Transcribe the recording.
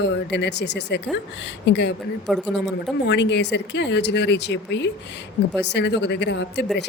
Dinner చేసేసాక ఇంకా పడుకున్నాం అనమాట. మార్నింగ్ అయ్యేసరికి అయోధ్యలో రీచ్ అయిపోయి ఇంకా బస్సు అనేది ఒక దగ్గర ఆపితే బ్రష్.